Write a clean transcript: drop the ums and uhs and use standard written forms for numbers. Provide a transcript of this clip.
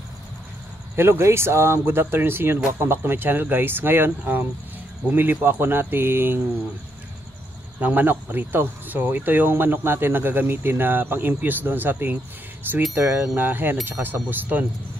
Hello guys, good afternoon sa inyo. Welcome back to my channel, guys. Ngayon, bumili po ako nating ng manok rito. So ito yung manok natin na gagamitin na pang-infuse doon sa ating sweater na hen at saka sa Boston.